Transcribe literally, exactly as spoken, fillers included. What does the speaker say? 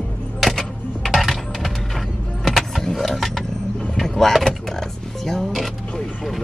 Sunglasses. My glasses, glasses, y'all.